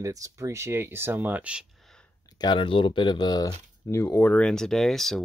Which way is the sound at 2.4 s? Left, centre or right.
Left.